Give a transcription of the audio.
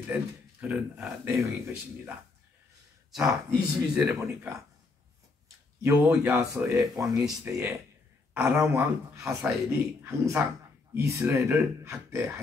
된 그런 내용인 것입니다. 자, 22절에 보니까 여호야스의 왕의 시대에 아람 왕 하사엘이 항상 이스라엘을 학대하였다.